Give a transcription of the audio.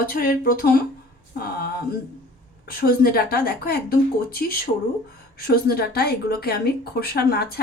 বছরের প্রথম সজনে ডাঁটা, দেখো একদম কচি সরু সজনে ডাঁটা, এগুলোকে আমি খোসা না।